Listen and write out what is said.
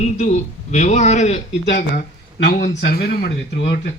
ಒಂದು ವ್ಯವಹಾರ ಇದ್ದಾಗ ನಾವು ಒಂದು ಸರ್ವೆನೂ ಮಾಡಿದ್ವಿ ಥ್ರೂ ಔಟ್.